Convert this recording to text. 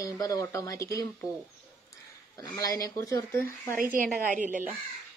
കഴിയുമ്പോൾ അത് ഓട്ടോമാറ്റിക്കലി പോവും. അപ്പം നമ്മളതിനെക്കുറിച്ച് ഓർത്ത് വറി ചെയ്യേണ്ട കാര്യമില്ലല്ലോ.